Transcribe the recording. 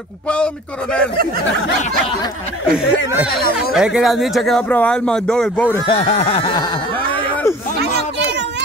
Ocupado, mi coronel. Es que le han dicho que va a probar el McDonald's, el pobre.